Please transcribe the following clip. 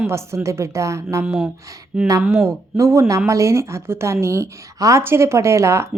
వస్తుంది బిడ్డ. నమ్ము, నమ్ము. నువ్వు నమ్మలేని అద్భుతాన్ని ఆశ్చర్యపడేలా.